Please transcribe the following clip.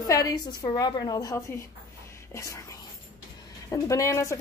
Fatties is for Robert and all the healthy is for me. And the bananas are